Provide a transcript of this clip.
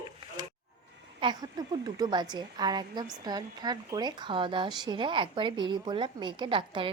এখন দুপুর 2টো বাজে, আর একদম স্নান টান করে খাওয়া দাওয়া সেরে একবারে বেরিয়ে পড়লাম মেয়েকে ডাক্তারের।